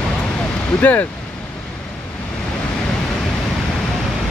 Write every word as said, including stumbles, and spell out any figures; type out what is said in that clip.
وداد.